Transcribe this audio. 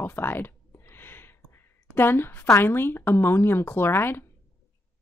Sulfide. Then finally, ammonium chloride.